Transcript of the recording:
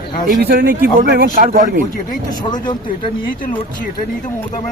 এই বিষয়টা নিয়ে কি বলবেন এবং কার গরমিল? বলছি, এটাই তো ষড়যন্ত্র, এটা নিয়েই তো লড়ছি, এটা নিয়েই তো মমতা।